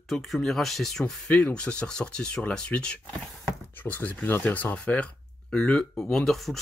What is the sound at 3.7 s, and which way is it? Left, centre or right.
Speech, left.